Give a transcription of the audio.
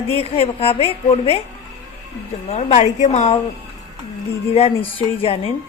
দিয়ে খাবে, করবে। তোমার বাড়িতে মা দিদিরা নিশ্চয়ই জানেন।